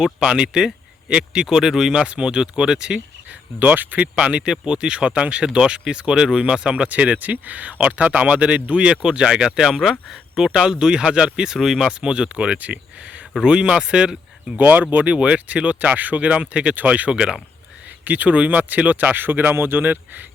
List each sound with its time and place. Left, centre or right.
0.0 s speech: centre
2.0 s speech: right
3.6 s speech: right
4.1 s speech: centre
11.9 s speech: centre
14.6 s speech: right; by 17.3 s centre
18.0 s speech: right